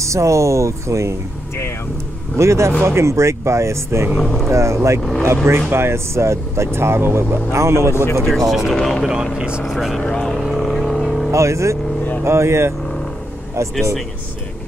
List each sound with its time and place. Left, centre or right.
0.0 s speech: right
2.3 s speech: right
4.2 s speech: centre
4.5 s speech: right
7.9 s speech: left
8.5 s speech: centre
9.7 s speech: centre
9.9 s vehicle: centre
11.3 s speech: right